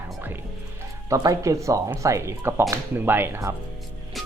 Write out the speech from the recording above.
โอเค ต่อไปเกรด2ใส่กระป๋อง1ใบนะครับ